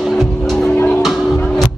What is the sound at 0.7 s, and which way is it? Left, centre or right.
Music, left.